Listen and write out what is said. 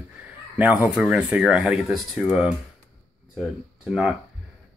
Now hopefully we're going to figure out how to get this to not.